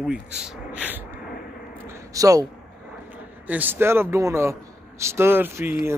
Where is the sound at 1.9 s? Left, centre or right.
Right.